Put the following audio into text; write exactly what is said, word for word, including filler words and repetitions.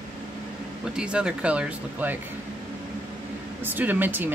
What these other colors look like. Let's do the minty.